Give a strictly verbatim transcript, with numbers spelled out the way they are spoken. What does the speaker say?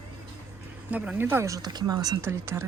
Dobra, nie doję, że takie małe są te litery.